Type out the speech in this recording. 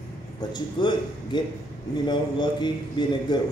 But you could get, you know, lucky, be in a good